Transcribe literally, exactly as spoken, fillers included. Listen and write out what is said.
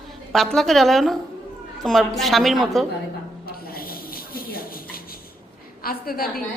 পাতলা করে আলায় না তোমার স্বামীর মতো। আস্তে দাদি।